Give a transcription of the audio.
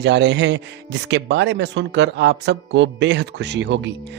जा रहे हैं, जिसके बारे में सुनकर आप सबको बेहद खुशी होगी।